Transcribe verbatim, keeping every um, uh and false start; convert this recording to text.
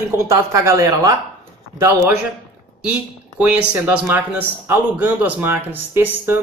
Em contato com a galera lá da loja e conhecendo as máquinas, alugando as máquinas, testando.